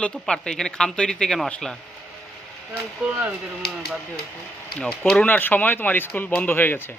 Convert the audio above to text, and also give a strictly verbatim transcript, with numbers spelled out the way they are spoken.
তো পারতে, এখানে খাম তৈরিতে কেন আসলা? কারণ করোনার ভিতরে মনে হয় বাধ্য হয়েছে। ও, করোনার সময় তোমার স্কুল বন্ধ হয়ে গেছে।